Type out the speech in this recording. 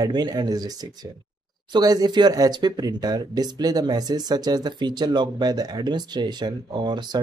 Admin and restriction. So guys, if your HP printer display the message such as the feature locked by the administration or